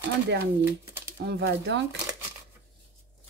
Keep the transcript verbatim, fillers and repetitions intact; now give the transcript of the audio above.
En dernier. On va donc.